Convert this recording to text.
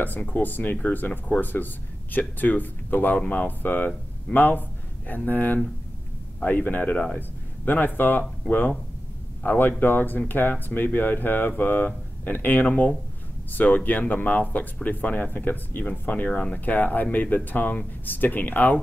Got some cool sneakers, and of course his chipped tooth, the loudmouth mouth, and then I even added eyes. Then I thought, well, I like dogs and cats. Maybe I'd have an animal. So again, the mouth looks pretty funny. I think it's even funnier on the cat. I made the tongue sticking out.